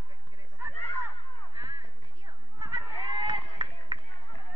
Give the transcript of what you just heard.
Ah, ¿en serio?